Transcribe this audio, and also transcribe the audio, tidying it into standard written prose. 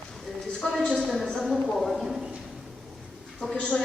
Військові частини заблоковані. Поки що.